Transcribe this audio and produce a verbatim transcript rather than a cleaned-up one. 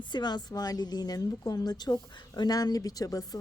Sivas Valiliği'nin bu konuda çok önemli bir çabası.